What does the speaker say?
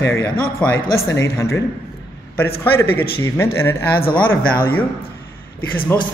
Area. Not quite, less than 800, but it's quite a big achievement and it adds a lot of value because most